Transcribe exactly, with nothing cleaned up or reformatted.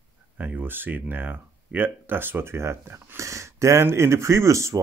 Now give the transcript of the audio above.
And you will see it now. Yeah, that's what we had now. Then in the previous one,